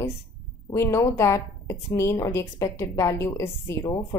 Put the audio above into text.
We know that its mean or the expected value is 0 for